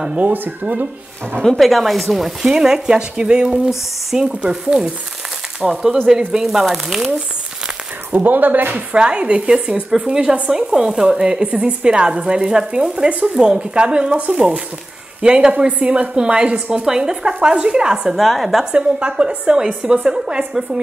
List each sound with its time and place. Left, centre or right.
0.1 s speech: right
1.4 s speech: centre
1.7 s speech: centre
8.1 s speech: right
8.9 s speech: centre
16.8 s speech: centre
18.1 s a woman's voice: centre
18.7 s speech: right